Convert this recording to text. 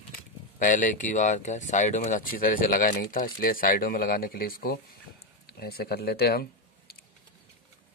पहले की बार क्या साइडों में अच्छी तरह से लगा नहीं था, इसलिए साइडों में लगाने के लिए इसको ऐसे कर लेते हैं हम।